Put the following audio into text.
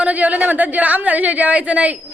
जेवलं नाही म्हणतात, काम झाल्याशिवाय जेवायचं नाही.